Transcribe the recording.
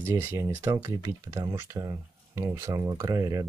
Здесь я не стал крепить, потому что, ну, у самого края рядом.